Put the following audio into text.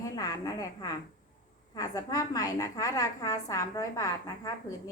ให้หลานนั่นแหละค่ะ ค่ะสภาพใหม่นะคะ ราคา 300 บาทนะคะผืน